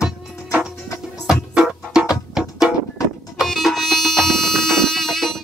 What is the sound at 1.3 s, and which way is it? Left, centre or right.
Music, centre.